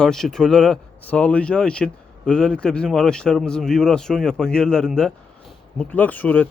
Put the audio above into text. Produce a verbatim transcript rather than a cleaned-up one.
Karşı tolere sağlayacağı için özellikle bizim araçlarımızın vibrasyon yapan yerlerinde mutlak surette.